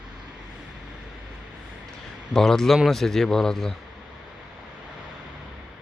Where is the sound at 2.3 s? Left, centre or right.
Centre.